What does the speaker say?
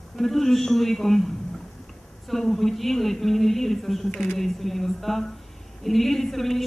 Ми дуже з чоловіком цього хотіли, мені не віриться, що цей день сьогодні настав. І не віриться мені,